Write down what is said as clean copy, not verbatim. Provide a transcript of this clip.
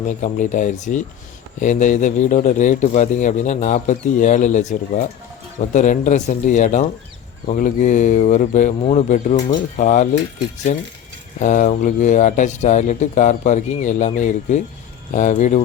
Complete ஆயிடுச்சு. இதை வீடோட rate பார்த்தீங்க அப்படின்னா 47 லட்ச ரூபா. மொத்தம் 2.5 சென்ட் இடம். உங்களுக்கு ஒரு 3 bedroom, hall, kitchen, உங்களுக்கு attach toilet, car parking எல்லாமே இருக்குது. வீடு.